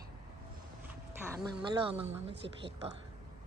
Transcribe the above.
ถามึงมารอมึงว่ามันสิเผ็ดบ่